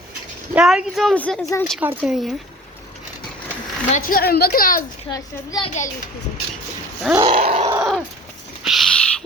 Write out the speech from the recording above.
Ya git oğlum, sen çıkartıyorsun ya. Ben çıkarıyorum, bakın arkadaşlar, bir daha geliyor kızım.